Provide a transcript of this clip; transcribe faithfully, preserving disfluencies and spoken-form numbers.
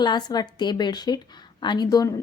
Class वाटते bedsheet. आणि दोन.